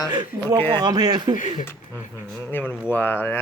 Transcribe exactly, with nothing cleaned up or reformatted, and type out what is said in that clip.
วัวเกาะกำแพง อื้อหือนี่มันวัวอะไรนะ